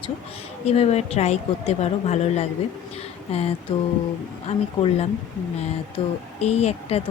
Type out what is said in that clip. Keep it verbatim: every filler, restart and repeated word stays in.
এভাবে ট্রাই করতে পারো, ভালো লাগবে। তো আমি করলাম। তো এই একটা।